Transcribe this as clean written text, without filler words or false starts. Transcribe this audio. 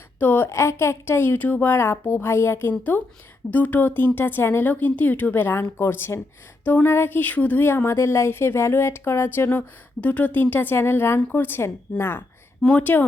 তো এক একটা ইউটিউবার আপু ভাইয়া কিন্তু দুটো তিনটা চ্যানেলও কিন্তু ইউটিউবে রান করছেন। তো ওনারা কি শুধুই আমাদের লাইফে ভ্যালু অ্যাড করার জন্য দুটো তিনটা চ্যানেল রান করছেন? না, মোটেও।